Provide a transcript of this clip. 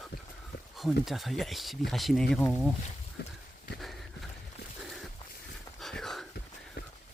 혼자서 열심히 가시네요. 아이고.